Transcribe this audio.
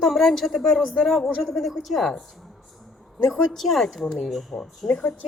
Там раніше тебе роздирав, уже тебе не хотять. Не хотять вони його, не хотять.